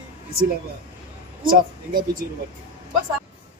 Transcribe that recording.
Ici là-bas. Saf, nga bijuru. Quoi ça?